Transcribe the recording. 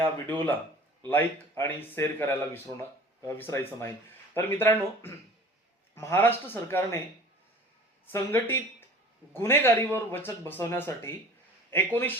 या व्हिडिओला लाईक आणि शेअर करायला विसरायचं नाही. तर मित्रांनो, महाराष्ट्र सरकारने संघटित गुन्हेगारीवर वचक बसवण्यासाठी 1900.